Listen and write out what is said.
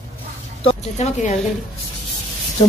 To. Chama kini algandi.